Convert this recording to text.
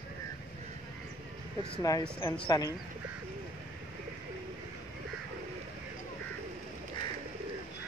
It's nice and sunny.